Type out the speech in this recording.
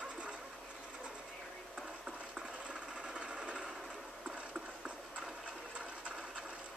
(no speech)